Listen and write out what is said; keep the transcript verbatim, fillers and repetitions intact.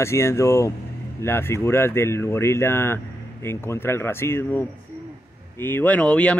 Haciendo las figuras del gorila en contra del racismo. Y bueno, obviamente.